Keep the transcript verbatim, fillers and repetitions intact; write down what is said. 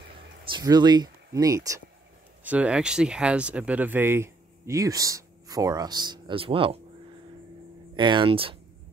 It's really neat. So it actually has a bit of a use for us as well. And